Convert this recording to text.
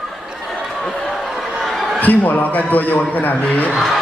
ที่หัวเราะกันตัวโยนขนาดนี้